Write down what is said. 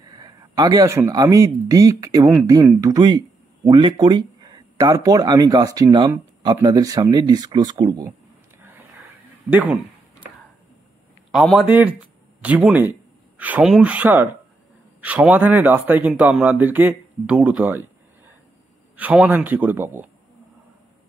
আগে আসুন আমি দিক এবং দিন দুটোই উল্লেখ করি, তারপর আমি গাছটির নাম আপনাদের সামনে ডিসক্লোজ করব। দেখুন, আমাদের জীবনে সমস্যার সমাধানের রাস্তায় কিন্তু আমাদেরকে দৌড়তে হয়। সমাধান কী করে পাবো?